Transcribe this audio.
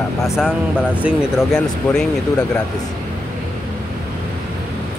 Pasang, balancing, nitrogen, spuring itu udah gratis.